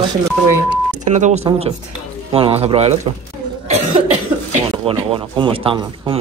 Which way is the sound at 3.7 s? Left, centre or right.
Right.